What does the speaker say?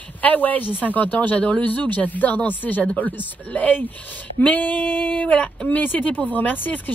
Eh ouais, j'ai 50 ans, j'adore le zouk, j'adore danser, j'adore le soleil. Mais voilà, mais c'était pour vous remercier parce que